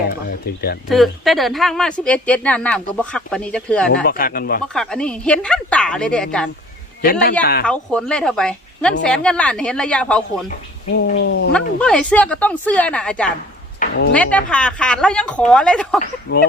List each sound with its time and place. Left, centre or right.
0.4 s speech: left
0.9 s speech: centre
4.0 s speech: left
4.6 s speech: centre
7.0 s speech: left
7.6 s speech: centre
10.9 s speech: left
11.5 s speech: centre
13.7 s a sound: left
14.1 s speech: centre
16.0 s speech: left